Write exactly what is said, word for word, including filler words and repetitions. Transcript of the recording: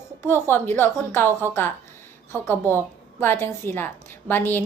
เพื่อความอยู่รอดคนเก่าเขาก็ เขาก็บอกว่าจั่งซี้ล่ะบัดนี้